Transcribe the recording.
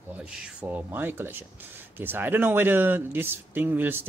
watch for my collection. Okay, so I don't know whether this thing will stay.